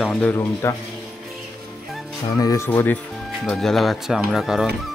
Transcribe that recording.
আমাদের রুমটা। কারণ এই যে শুভদীপ দরজা লাগাচ্ছে, আমরা কারণ।